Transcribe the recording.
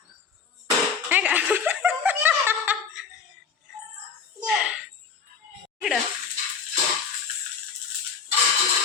नाही का? इकडं.